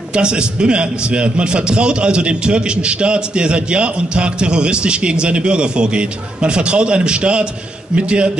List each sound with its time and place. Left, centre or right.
0.1 s a man's voice: right